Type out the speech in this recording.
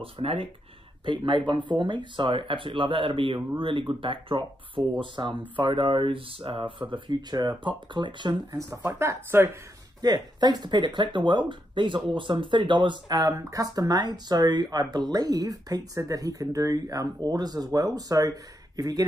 Fanatic. Pete made one for me, so absolutely love that. That'll be a really good backdrop for some photos for the future pop collection and stuff like that. So yeah, thanks to Pete at Collectorworld. These are awesome, $30, custom made. So I believe Pete said that he can do orders as well. So if you get